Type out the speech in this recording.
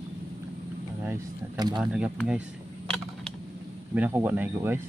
Guys, natsambahan na gyapon guys. Sabi na ko wa na igo guys.